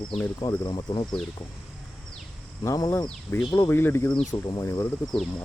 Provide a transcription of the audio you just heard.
பண்ணியிருக்கோம், அதுக்கு நம்ம துணை போயிருக்கோம். நாமெல்லாம் எவ்வளோ வெயில் அடிக்குதுன்னு சொல்கிறோமோ, இனி வருடத்துக்கு ஒரு